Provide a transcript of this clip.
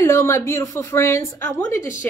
Hello, my beautiful friends. I wanted to share